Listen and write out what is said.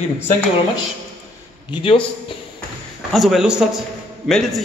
Thank you very much. Gidiyoruz. Also wer Lust hat, meldet sich.